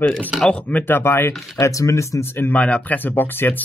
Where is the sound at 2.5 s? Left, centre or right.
Left.